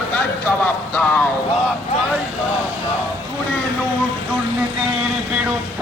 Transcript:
জবাব দাও। চুরি, লুট, দুর্নীতির বিরুদ্ধে।